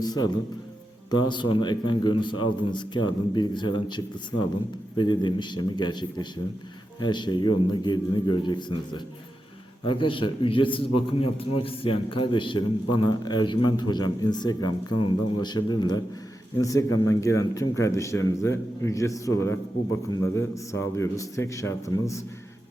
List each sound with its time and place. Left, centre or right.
0.0 s a man's voice: centre
9.8 s a man's voice: left